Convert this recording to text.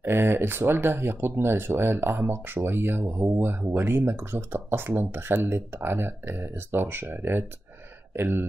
السؤال ده يقودنا لسؤال أعمق شوية، وهو ليه مايكروسوفت أصلا تخلت على إصدار الشهادات.